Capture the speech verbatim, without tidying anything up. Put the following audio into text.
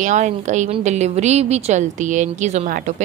और इनका even delivery भी चलती है इनकी ज़ोमैटो पे।